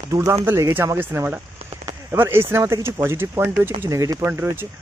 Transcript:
দুর্দান্ত লেগেছে আমাকে সিনেমাটা। এবার এই সিনেমাতে কিছু পজিটিভ পয়েন্ট রয়েছে, কিছু নেগেটিভ পয়েন্ট রয়েছে।